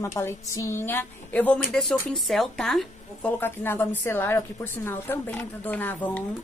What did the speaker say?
Uma paletinha. Eu vou umedecer o pincel, tá? Vou colocar aqui na água micelar, aqui por sinal também é da Dona Avon.